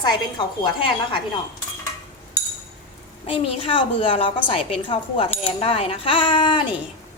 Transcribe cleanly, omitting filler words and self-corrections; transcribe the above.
ใส่เป็นข้าวขั่วแทนเนาะค่ะพี่น้อง ไม่มีข้าวเบื่อเราก็ใส่เป็นข้าวคั่วแทนได้นะคะนี่